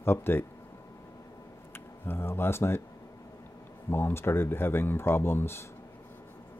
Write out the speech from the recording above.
Update. Last night, Mom started having problems.